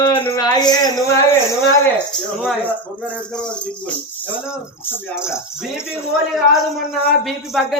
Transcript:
నువ్వు ఆగే, నువ్వు ఆగే, నువ్వు ఆగే, నువ్వు ఆగే. ఎవరు? బీపీ గోలి కాదు, మొన్న బీపీ బగ్గ.